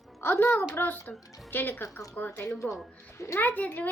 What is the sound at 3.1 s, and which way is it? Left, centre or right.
Speech, left.